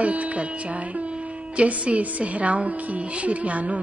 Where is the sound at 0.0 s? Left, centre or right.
Right.